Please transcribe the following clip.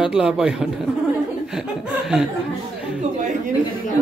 Lihatlah Pak Yonan.